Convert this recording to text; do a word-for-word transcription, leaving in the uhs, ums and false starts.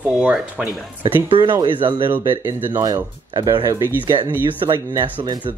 For twenty minutes. I think Bruno is a little bit in denial about how big he's getting. He used to like nestle into